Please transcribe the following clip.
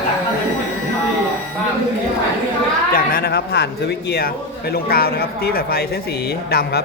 จากนั้นนะครับผ่านสวิตช์เกียร์ไปลงกาวนะครับที่สายไฟเส้นสีดำครับ